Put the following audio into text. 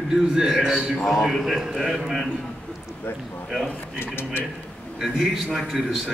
Do this. Du kan gjøre dette, men ja, ikke noe mer. And he's likely to say,